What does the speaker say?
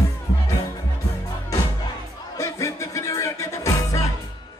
Well, 50 for the rate, get the facts right.